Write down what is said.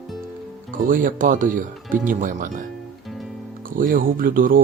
Коли я падаю, підніми мене. Коли я гублю дорогу,